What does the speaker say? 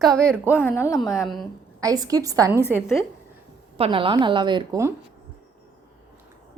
இருக்கும். அதனால் நம்ம ஐஸ் க்யூப்ஸ் தண்ணி சேர்த்து பண்ணலாம், நல்லாவே இருக்கும்.